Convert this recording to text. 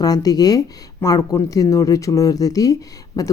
ಸಂಕ್ರಾಂತಿಗೆ ಮಾಡ್ಕೊಂಡು ತಿಂದು ನೋಡ್ರಿ, ಚಲೋ ಇರ್ತೈತಿ. ಮತ್ತು.